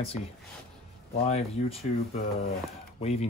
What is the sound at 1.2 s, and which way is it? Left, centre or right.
Speech, centre.